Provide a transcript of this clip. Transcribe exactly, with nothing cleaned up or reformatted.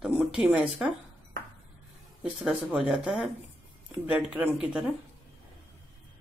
तो मुट्ठी में इसका इस तरह से हो जाता है, ब्रेड क्रम की तरह।